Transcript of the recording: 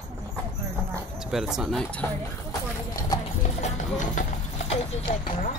Too bad it's not nighttime.